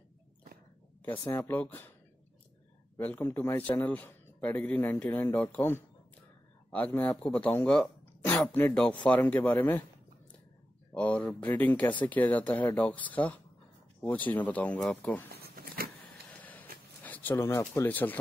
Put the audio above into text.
कैसे हैं आप लोग? Welcome to my channel pedigree99.com। आज मैं आपको बताऊंगा अपने डॉग फार्म के बारे में और ब्रीडिंग कैसे किया जाता है डॉग्स का, वो चीज़ मैं बताऊंगा आपको। चलो मैं आपको ले चलता।